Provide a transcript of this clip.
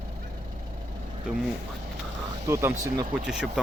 Тому хто там сильно хоче, щоб там.